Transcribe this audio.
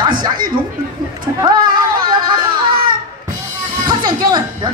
侠义龙。好啊，较正经的。